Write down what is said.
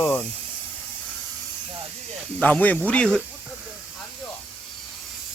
나무에 물이.